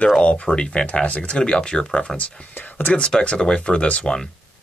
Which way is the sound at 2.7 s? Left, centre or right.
Left.